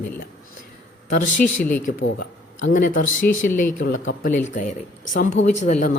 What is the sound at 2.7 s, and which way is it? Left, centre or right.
Speech, left.